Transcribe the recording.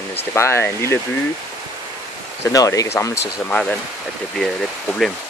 Hvis det bare er en lille by, så når det ikke at samle sig så meget vand, at det bliver lidt et problem.